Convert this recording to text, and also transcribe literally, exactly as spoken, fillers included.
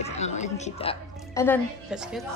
Oh, you can keep that. And then biscuits.